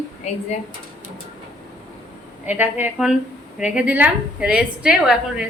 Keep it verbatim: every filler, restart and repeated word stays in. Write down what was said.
এই যে এটাকে এখন রেখে দিলাম রেস্টে, ও এখন।